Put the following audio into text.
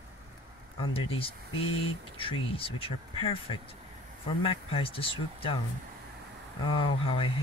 Under these big trees, which are perfect for magpies to swoop down. Oh, how I hate.